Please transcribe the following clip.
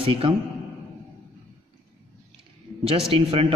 Cecum. Just in front.